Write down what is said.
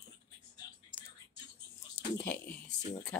Okay, see what